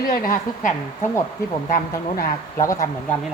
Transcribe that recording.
รื่อยๆนะฮะทุกแผ่นทั้งหมดที่ผมทำทางนู้นนะฮะเราก็ทำเหมือนกันนี่แหละ